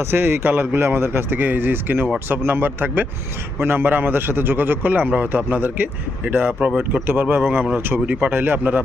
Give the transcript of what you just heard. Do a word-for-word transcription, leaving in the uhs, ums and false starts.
আছে। এই কালারগুলো আমাদের কাছ থেকে এই যে স্ক্রিনে হোয়াটসঅ্যাপ নাম্বার থাকবে, ওই নাম্বারে আমাদের সাথে যোগাযোগ করলে আমরা হয়তো আপনাদেরকে এটা প্রোভাইড করতে পারবো এবং আমরা ছবিটি পাঠাইলে আপনারা।